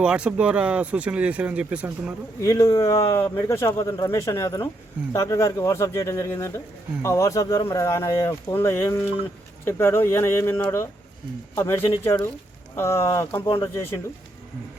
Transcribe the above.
WhatsApp ద్వారా సూచనలు చేశారని చెప్పేసి అంటున్నారు. వీళ్ళు మెడికల్ షాప్ అతను రమేష్ అనే అతను డాక్టర్ గారికి వాట్సాప్ చేయడం జరిగిందంటే ఆ వాట్సాప్ ద్వారా మరి ఆయన ఫోన్లో ఏం చెప్పాడో, ఈయన ఏం విన్నాడో, ఆ మెడిసిన్ ఇచ్చాడు, కంపౌండర్ చేసిండు.